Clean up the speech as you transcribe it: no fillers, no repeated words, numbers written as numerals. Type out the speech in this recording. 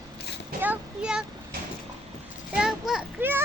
Yok yok. Yok yok.